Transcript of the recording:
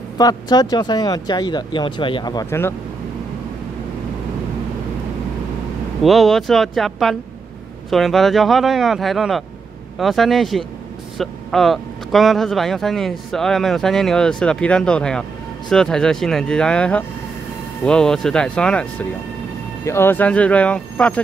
发车将3嘉义的15781阿宝真的。5252次号加班，左联发车叫花东阳台东的，然后3点型12观光特仕版用3.12辆用3024的皮蛋豆太阳，适合彩色新能机然后5252次带双岸16，123次瑞光发车。